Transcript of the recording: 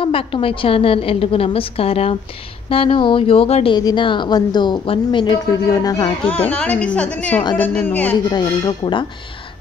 Back to my channel. ಎಲ್ರಿಗೂ ನಮಸ್ಕಾರ. ನಾನು ಯೋಗ ಡೇ ದಿನ ಒಂದು 1 ಮಿನಿಟ್ ವಿಡಿಯೋನ ಹಾಕಿದ್ದೆ. ಸೊ ಅದನ್ನು ನೋಡಿದ್ರ ಎಲ್ಲರೂ ಕೂಡ.